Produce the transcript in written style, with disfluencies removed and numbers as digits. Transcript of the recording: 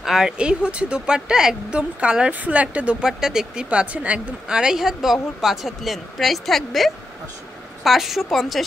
আর এই হচ্ছে দোপাট্টা, একদম কালারফুল একটা দোপাট্টা দেখতেই পাচ্ছেন, একদম 2.5 হাত বহর, 5 হাত লেন্থ। প্রাইস থাকবে 550।